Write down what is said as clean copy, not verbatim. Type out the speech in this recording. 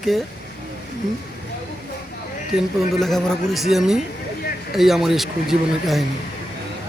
10 পর্যন্ত লেখাপড়া করেছি আমি। এই আমার স্কুল জীবনের কাহিনী।